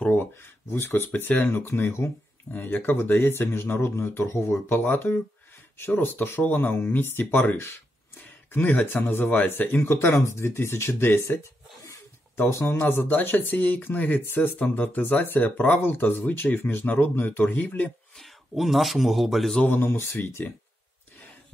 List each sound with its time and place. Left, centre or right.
0.1 s a sound: left
1.4 s speech: left
12.4 s speech: left
18.1 s a man's voice: centre
19.6 s speech: left